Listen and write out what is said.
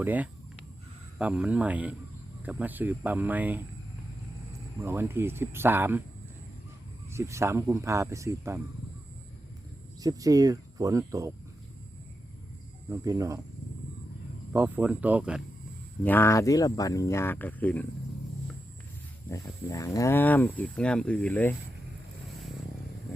เด้ ปั๊มมันใหม่ กลับมาซื้อปั๊มใหม่ เมื่อวันที่ 13 กุมภาไปซื้อปั๊ม 14 ฝนตก น้องพี่น้อง พอฝนตกก็ หญ้าที่ละบัดหญ้าก็ขึ้น นะครับหญ้างามอึดงามอือเลย